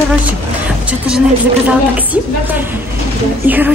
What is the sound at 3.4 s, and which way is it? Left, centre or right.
Speech, centre.